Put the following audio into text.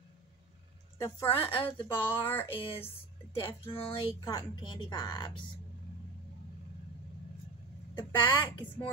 The front of the bar is definitely cotton candy vibes. The back is more